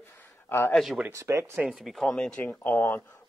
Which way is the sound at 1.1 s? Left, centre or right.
Right.